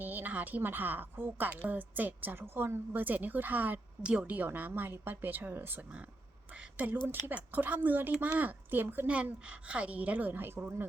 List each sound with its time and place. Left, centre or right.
0.0 s a woman's voice: right
6.5 s a sound: centre
7.1 s a woman's voice: right